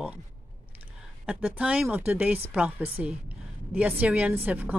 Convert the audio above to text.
At the time of today's prophecy, the Assyrians have